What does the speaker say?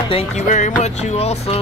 Thank you very much, you also.